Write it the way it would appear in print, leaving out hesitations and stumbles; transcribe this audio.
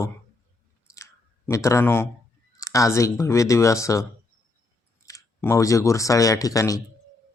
मित्रांनो, आज एक भव्य दिव्य असं मौजे गुरसाळे या ठिकाणी.